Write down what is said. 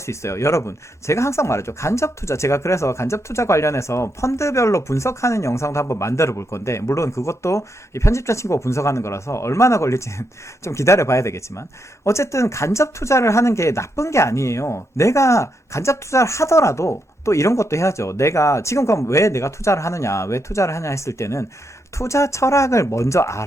수 있어요. 여러분, 제가 항상 말하죠. 간접 투자. 제가 그래서 간접 투자 관련해서 펀드별로 분석하는 영상도 한번 만들어 볼 건데, 물론 그것도 이 편집자 친구가 분석하는 거라서 얼마나 걸릴지는 좀 기다려 봐야 되겠지만, 어쨌든 간접 투자를 하는 게 나쁜 게 아니에요. 내가 간접 투자를 하더라도 또 이런 것도 해야죠. 내가 지금 그럼 왜 내가 투자를 하느냐, 왜 투자를 하냐 했을 때는 투자 철학을 먼저 알아.